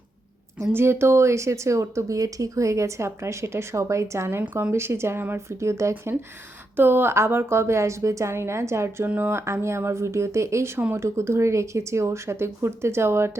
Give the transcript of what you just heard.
যেহেতু এসেছে, ওর তো বিয়ে ঠিক হয়ে গেছে, আপনারা সেটা সবাই জানেন কম বেশি যারা আমার ভিডিও দেখেন। তো আবার কবে আসবে জানি না, যার জন্য আমি আমার ভিডিওতে এই সময়টুকু ধরে রেখেছি ওর সাথে ঘুরতে যাওয়াটা।